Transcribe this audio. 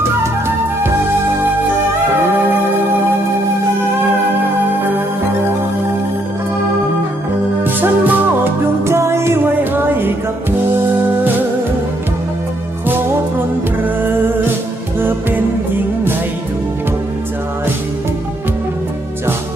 ฉันมอบดวงใจไว้ให้กับเธอ ขอปรนเปรอเธอเป็นหญิงในดวงใจ จะ